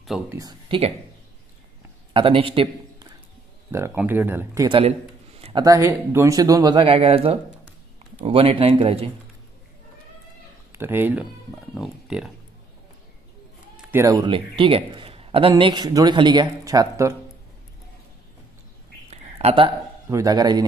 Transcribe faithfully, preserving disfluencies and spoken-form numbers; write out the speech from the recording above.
चौतीस. ठीक आहे. आता नेक्स्ट स्टेप जरा कॉम्प्लिकेट झालं. ठीक आहे, चालेल. आता हे दोनशे दोन वजा काय करायचं? One eight nine करायचे. तर हे येईल नऊ, तेरा, तेरा उरले. ठीक आहे. आता नेक्स्ट जोडी खाली घ्या, शहात्तर. आता थोडी जागा राहिली नाही.